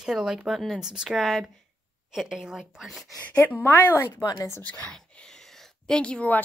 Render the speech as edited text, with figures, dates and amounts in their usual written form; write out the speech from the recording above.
Hit a like button and subscribe. Hit a like button. Hit my like button and subscribe. Thank you for watching.